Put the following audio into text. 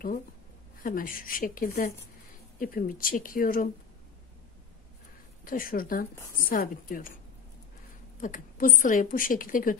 Hemen şu şekilde ipimi çekiyorum. Da şuradan sabitliyorum. Bakın bu sırayı bu şekilde götürüyorum.